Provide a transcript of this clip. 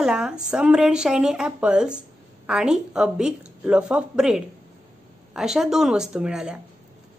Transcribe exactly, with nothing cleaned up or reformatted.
Some red shiny apples आणि a big loaf of bread अशा दोन वस्तू मिळाल्या.